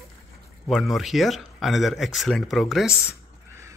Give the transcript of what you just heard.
One more here, another excellent progress.